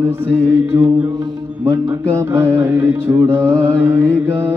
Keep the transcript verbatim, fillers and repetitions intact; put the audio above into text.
से जो मन का मैल छुड़ाएगा।